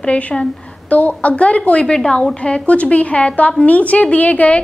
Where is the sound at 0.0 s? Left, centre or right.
Left.